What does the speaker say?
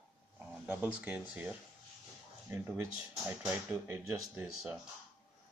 Double scales here, into which I try to adjust this.